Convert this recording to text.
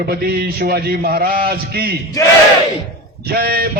छत्रपती शिवाजी महाराज की जय. जय.